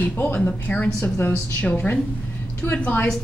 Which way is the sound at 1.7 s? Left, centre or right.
Left.